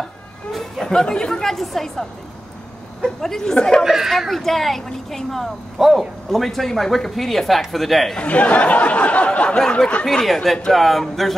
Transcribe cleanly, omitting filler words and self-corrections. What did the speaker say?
Oh, but you forgot to say something. What did he say almost every day when he came home? Oh, let me tell you my Wikipedia fact for the day. I read in Wikipedia that there's